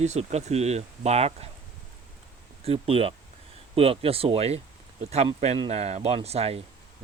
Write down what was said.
ที่สุดก็คือ bark คือเปลือก เปลือกจะสวยทำเป็นบอนไซ